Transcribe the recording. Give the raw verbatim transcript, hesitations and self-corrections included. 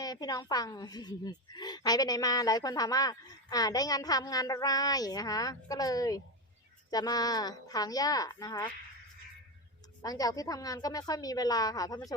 พี่น้องฟัง หายไปไหนมาหลายคนถามว่า อ่า ได้งานทำงานอะไรนะคะ ก็เลย จะมาถางหญ้านะคะ หลังจากที่ทำงานก็ไม่ค่อยมีเวลาค่ะท่านผู้ชม